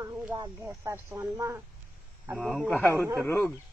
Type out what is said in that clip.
माहू राग गए सरसों में। माहू का होत रोग।